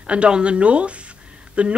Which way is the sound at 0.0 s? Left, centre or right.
Right.